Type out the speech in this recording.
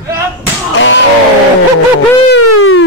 Oh!